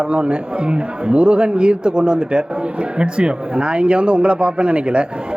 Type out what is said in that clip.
வரணும்னு முருகன் ஈர்த்து கொண்டு வந்துட்டார். நிச்சயம். நான் இங்கே வந்து உங்களை பார்ப்பேன்னு நினைக்கல.